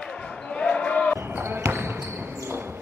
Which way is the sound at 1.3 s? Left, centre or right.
Right.